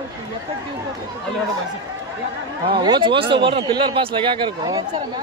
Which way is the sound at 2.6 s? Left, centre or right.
Centre.